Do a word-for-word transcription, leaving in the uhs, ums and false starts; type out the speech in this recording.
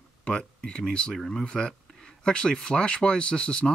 But you can easily remove that. Actually, flash-wise, this is not.